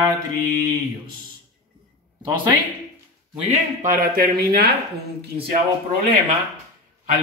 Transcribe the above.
Ladrillos. ¿Estamos ahí? Muy bien, para terminar, un quinceavo problema.